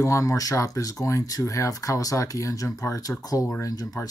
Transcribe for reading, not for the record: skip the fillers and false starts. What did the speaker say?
Lawnmower shop is going to have Kawasaki engine parts or Kohler engine parts.